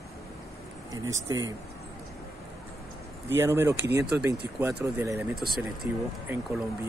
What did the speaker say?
En este día número 524 del aislamiento selectivo en Colombia.